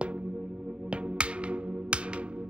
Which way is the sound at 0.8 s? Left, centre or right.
Right.